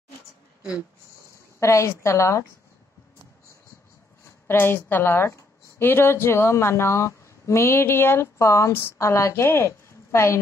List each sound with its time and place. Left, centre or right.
1.6 s a woman's voice: left
4.5 s a woman's voice: left